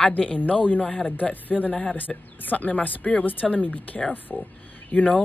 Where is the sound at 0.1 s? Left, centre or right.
Left.